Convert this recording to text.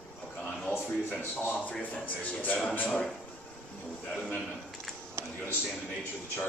Okay, on all three offenses? On all three offenses, yes, Okay, with that sir, I'm sorry. amendment, do you understand the nature of the charge?